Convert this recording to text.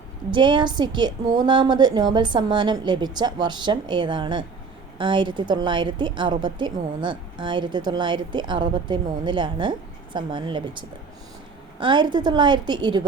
JRCക്ക് മൂന്നാമത് നോബൽ സമ്മാനം ലഭിച്ച വർഷം ഏതാണ്? 1963. 1963-ലാണ് സമ്മാനം ലഭിച്ചത്. 1920.